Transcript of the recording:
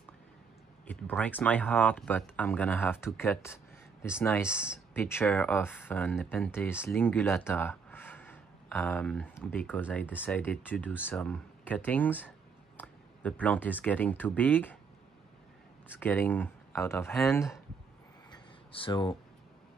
It breaks my heart, but I'm gonna have to cut this nice picture of Nepenthes lingulata because I decided to do some cuttings. The plant is getting too big, it's getting out of hand, so.